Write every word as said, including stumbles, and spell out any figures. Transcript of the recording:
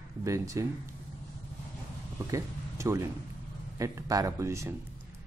Benzene, okay, toluene at para position.